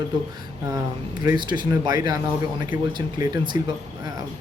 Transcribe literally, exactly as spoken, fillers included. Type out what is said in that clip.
হয়তো রেজিস্ট্রেশনের বাইরে আনা হবে, অনেকে বলছেন ক্লেটন সিলভা।